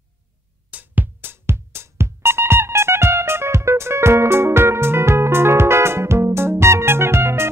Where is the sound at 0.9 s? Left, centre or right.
Right.